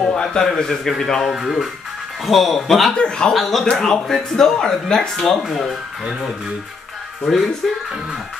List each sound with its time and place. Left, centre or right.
0.2 s speech: centre
1.2 s speech: centre
2.9 s speech: centre
3.3 s speech: centre
7.3 s speech: centre